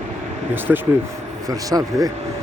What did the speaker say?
Jesteśmy w Warszawie.